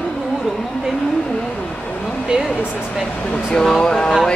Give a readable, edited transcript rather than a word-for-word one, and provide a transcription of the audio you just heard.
Guru, ou não ter nenhum guru, ou não ter esse aspecto Porque devocional. A